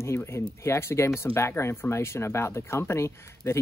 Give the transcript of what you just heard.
He actually gave me some background information about the company that he